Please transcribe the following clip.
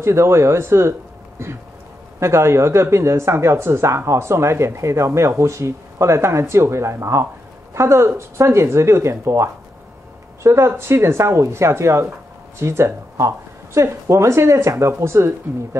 记得我有一次，有一个病人上吊自杀，哈，送来点黑掉没有呼吸，后来当然救回来嘛，哈，他的酸碱值6点多啊，所以到7.35以下就要急诊了，哈。所以我们现在讲的不是你的。